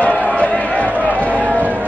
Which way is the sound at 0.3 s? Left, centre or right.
Left.